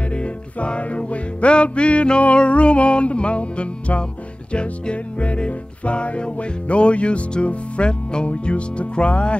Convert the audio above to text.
Ready to fly away. There'll be no room on the mountain top. Just getting ready to fly away. No use to fret, no use to cry.